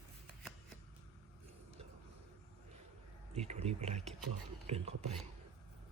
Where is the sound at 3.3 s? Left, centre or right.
Centre.